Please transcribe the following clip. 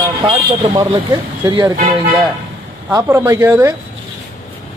Carburettor மாடலுக்கு சரியாக இருக்குன்னு வைங்களேன். அப்புறமேக்காவது.